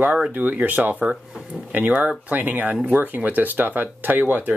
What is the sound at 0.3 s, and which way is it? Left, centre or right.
Speech, right.